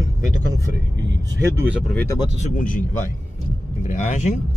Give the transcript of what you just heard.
Vem tocando freio. Isso. Reduz, aproveita e bota o segundinho, vai. Embreagem.